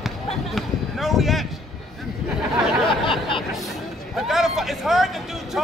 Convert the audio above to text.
No reaction. It's hard to do.